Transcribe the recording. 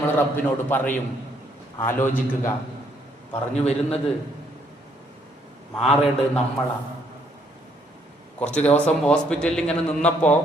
റബ്ബിനോട് പറയും? ആലോചിക്കുക. പറഞ്ഞു വരുന്നത് മാറേണ്ടത് നമ്മളാ. കുറച്ച് ദിവസം ഹോസ്പിറ്റലിൽ ഇങ്ങനെ നിന്നപ്പോ